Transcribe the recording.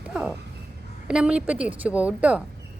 കേട്ടോ. അപ്പം നമ്മളിപ്പോൾ തിരിച്ചു പോകും കേട്ടോ.